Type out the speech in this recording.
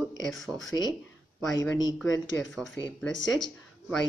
F of a, y1 equal to f of a plus h, y.